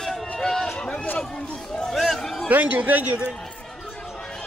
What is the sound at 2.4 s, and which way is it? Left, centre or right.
Speech, right.